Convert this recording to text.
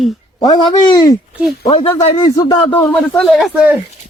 ওই ভাবি, ওই যে যাই ইউসুফ দা দৌড় মারে চলে গেছে।